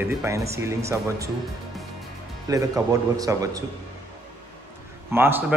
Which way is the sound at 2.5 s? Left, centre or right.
Centre.